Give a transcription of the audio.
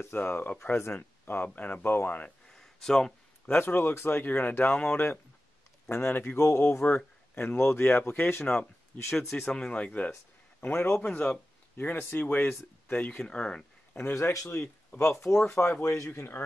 A present and a bow on it. So that's what it looks like. You're going to download it, and then if you go over and load the application up, you should see something like this. And when it opens up, you're going to see ways that you can earn. And there's actually about 4 or 5 ways you can earn.